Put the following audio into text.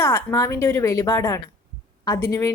ആത്മാവിന്റെ ഒരു വെളിപാടാണ്. അതിനുവേണ്ടി.